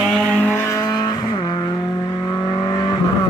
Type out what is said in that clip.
(no speech)